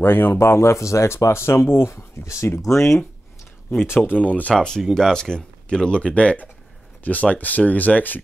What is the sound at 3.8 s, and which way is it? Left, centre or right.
Speech, left.